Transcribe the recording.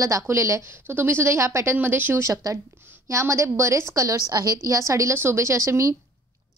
दाखवलेलं आहे. सो तुम्हीसुद्धा ह्या पॅटर्नमध्ये शिवू शकता. ह्यामध्ये बरेच कलर्स आहेत. ह्या साडीला शोभेचे असे मी.